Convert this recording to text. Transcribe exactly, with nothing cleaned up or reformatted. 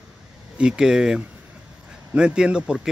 Y que no entiendo por qué.